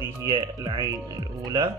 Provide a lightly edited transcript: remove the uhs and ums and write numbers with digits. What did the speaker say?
هي العين الأولى.